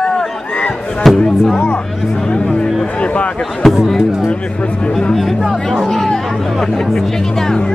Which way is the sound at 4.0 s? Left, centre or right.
Centre.